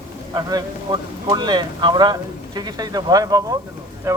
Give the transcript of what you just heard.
আসলে করলে আমরা চিকিৎসা দিতে ভয় পাবো।